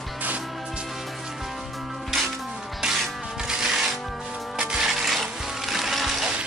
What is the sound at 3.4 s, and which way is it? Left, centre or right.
Music, centre.